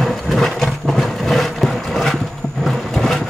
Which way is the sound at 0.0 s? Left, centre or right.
Centre.